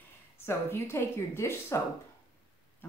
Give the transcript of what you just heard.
So if you take your dish soap,